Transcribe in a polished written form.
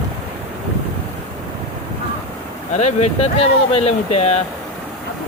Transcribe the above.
अरे भेटतात काय बघा पहिले मुठ्या.